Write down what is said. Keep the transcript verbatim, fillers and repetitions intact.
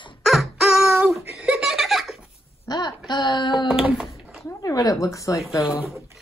Uh-oh. Uh-oh. I wonder what it looks like though.